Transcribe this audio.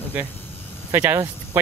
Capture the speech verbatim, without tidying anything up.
Ok. Xoay trái, quay.